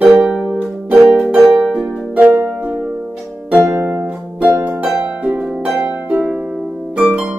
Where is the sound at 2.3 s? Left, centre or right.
Right.